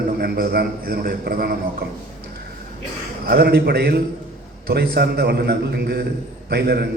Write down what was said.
வேண்டும் என்பதுதான் இதனுடைய பிரதான நோக்கம். அதன் அடிப்படையில் துறை சார்ந்த வல்லுநர்கள் இங்கு பயிலரங்கு.